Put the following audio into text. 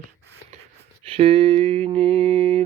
সেই নীল।